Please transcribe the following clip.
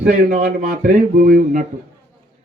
ఉన్న వాళ్ళు మాత్రమే భూమి ఉన్నట్టు.